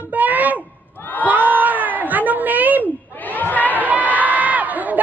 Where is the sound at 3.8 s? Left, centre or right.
Right.